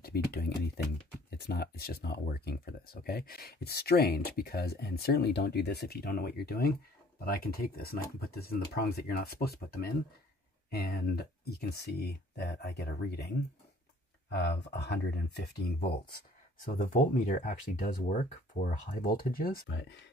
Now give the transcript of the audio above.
To be doing anything. It's just not working for this, okay? It's strange because, and certainly don't do this if you don't know what you're doing, but I can take this and I can put this in the prongs that you're not supposed to put them in, and you can see that I get a reading of 115 volts. So the voltmeter actually does work for high voltages, but